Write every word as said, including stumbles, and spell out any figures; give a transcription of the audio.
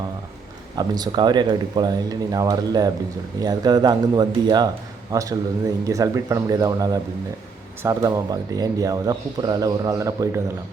அப்படின்னு சொல்லி காவேரி அக்கா வீட்டுக்கு போகலாம். இல்லை நீ நான் வரல அப்படின்னு சொல்லிட்டு, நீ அதுக்காக தான் அங்கேருந்து வந்தியா ஹாஸ்டல்லேருந்து, இங்கே செலிப்ரேட் பண்ண முடியாதா உன்னால் அப்படின்னு சாரதாம்மா பார்த்துட்டு, ஏன்டி அவள் தான் கூப்பிட்றாள், ஒரு நாள் தானே போயிட்டு வந்துடலாம்.